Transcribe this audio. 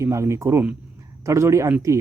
मागणी करून तडजोडी अंती.